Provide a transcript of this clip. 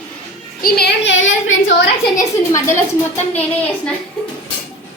ఈమె ఏం చేయలేదు friends, over action చేస్తుంది మధ్యలో వచ్చి. మొత్తం నేనే చేసిన.